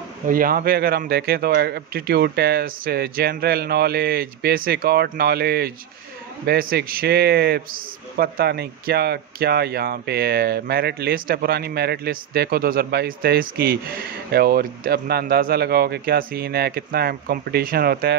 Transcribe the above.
और यहाँ पे अगर हम देखें तो aptitude test, general knowledge, basic art knowledge, basic shapes, पता नहीं क्या क्या यहाँ पे है। मेरिट लिस्ट है, पुरानी मेरिट लिस्ट देखो 2022-23 की, और अपना अंदाज़ा लगाओ कि क्या सीन है, कितना कंपटीशन होता है।